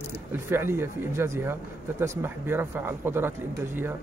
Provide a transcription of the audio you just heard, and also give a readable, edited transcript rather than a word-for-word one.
الفعلية في إنجازها تتسمح برفع القدرات الإنتاجية.